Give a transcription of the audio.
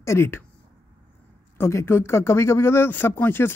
Edit. Okay, क्योंकि कभी कभी कहते हैं सबकॉन्शियस।